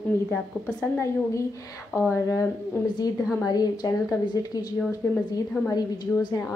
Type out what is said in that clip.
उम्मीद है आपको पसंद आई होगी। और मज़ीद हमारे चैनल का विज़िट कीजिए, उसमें मज़ीद हमारी वीडियोज़ हैं।